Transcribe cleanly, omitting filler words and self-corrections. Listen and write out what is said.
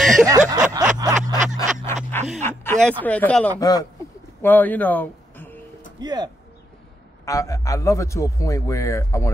Yes, Fred, tell him. Well, you know, Yeah. I love it to a point where I want